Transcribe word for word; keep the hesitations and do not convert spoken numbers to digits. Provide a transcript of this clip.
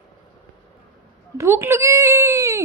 भूख लगी।